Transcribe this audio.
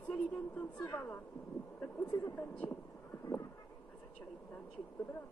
Celý den tancovala, tak pojď si zatančit. A začali tančit. To byla